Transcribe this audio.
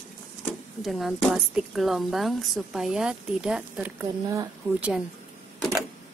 Dengan plastik gelombang supaya tidak terkena hujan.